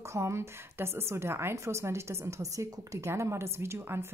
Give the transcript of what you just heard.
Kommen. Das ist so der Einfluss. Wenn dich das interessiert, guck dir gerne mal das Video an.